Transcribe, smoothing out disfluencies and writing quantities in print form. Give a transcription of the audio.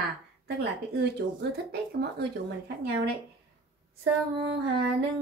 Tức là cái ưa chuộng, ưa thích đấy, cái món ưa chuộng mình khác nhau đấy. 선호하는.